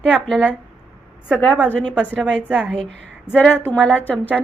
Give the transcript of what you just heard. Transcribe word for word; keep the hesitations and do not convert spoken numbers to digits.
ते आपल्याला सगळ्या बाजूनी पसरवायचं आहे. जर तुम्हाला चमच्याने.